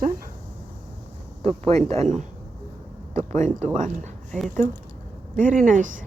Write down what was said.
2 point ano, 2.1. Ay, ito. Very nice.